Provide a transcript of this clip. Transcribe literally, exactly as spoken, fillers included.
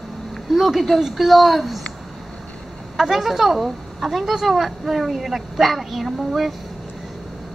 Look at those gloves. I think those are. Those are cool. I think those are what whatever you like grab an animal with.